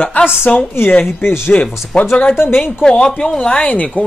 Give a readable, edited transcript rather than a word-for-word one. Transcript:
Ação e RPG. Você pode jogar também co-op online com